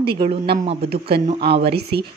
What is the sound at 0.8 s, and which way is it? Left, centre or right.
Speech, right.